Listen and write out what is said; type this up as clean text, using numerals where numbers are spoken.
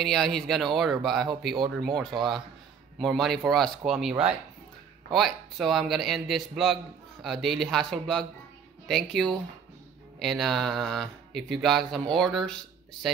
Many he's gonna order, but I hope he ordered more, so more money for us, Kwame, right? Alright, so I'm gonna end this vlog, daily hustle vlog. Thank you, and if you got some orders, send.